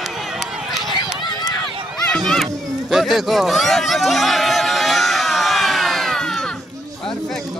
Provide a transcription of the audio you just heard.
Festejo. Perfecto.